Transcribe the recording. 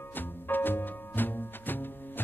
(no speech)